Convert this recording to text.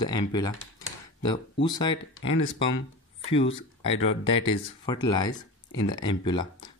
The ampulla. The oocyte and sperm fuse, either that is fertilized in the ampulla.